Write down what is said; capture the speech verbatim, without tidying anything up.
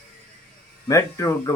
மேட்டூருக்கு.